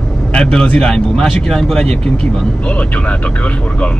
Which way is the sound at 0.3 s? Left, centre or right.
Centre.